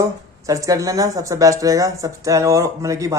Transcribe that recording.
Search कर लेना, सबसे बेस्ट रहेगा सब चैनल। और मतलब कि।